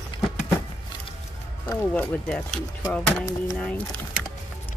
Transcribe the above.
Oh, what would that be? $12.99.